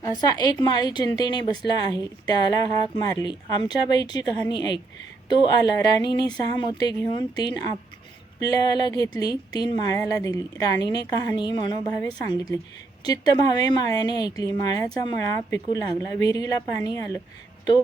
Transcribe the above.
असा एक माळी चिंतेने बसला आहे. त्याला हाक मारली. आमच्या बाईची कहाणी ऐक. तो आला. राणीने सहा मोते घेऊन तीन आपल्याला घेतली, तीन माळ्याला दिली. राणीने कहाणी मनोभावे सांगितली. चित्तभावे माळ्याने ऐकली. माळ्याचा मळा पिकू लागला. विहिरीला पाणी आलं. तो.